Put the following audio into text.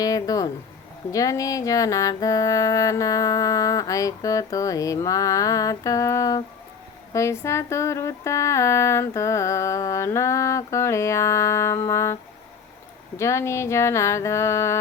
2. जनी जनार्दन ऐकतोय मात, कैसा तो वृत्तांत न कळे आम्हा. जनी जनार्दन.